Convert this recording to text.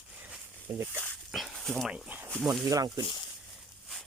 บรรยากาศหน่อไม้ที่มวนที่กำลังขึ้น